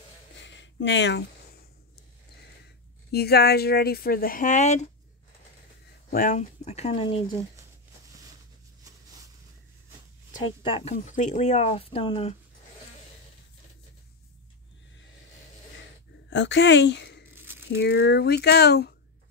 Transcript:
Now, you guys ready for the head? Well, I kind of need to take that completely off, don't I? Okay, here we go.